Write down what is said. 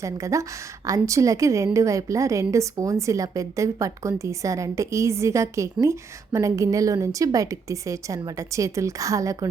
కదా, అంచులకి రెండు వైపులా 2 స్పూన్స్ ఇలా పెద్దవి పట్టుకొని తీసారంటే ఈజీగా కేక్ని మనం గిన్నెలో నుంచి బయటకు తీసేయచ్చు అనమాట, చేతులు కాలకుండా.